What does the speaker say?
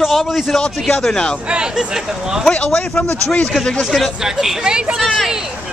All release it all together now. All right. Wait, away from the trees, because they're just going to. Away from the tree.